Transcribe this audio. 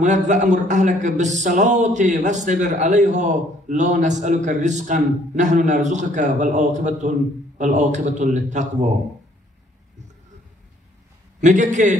و امر اهلک بالصلاة واصطبر علیها لا نسألک رزقا نحن نرزقک والعاقبة للتقوی. می‌گه که.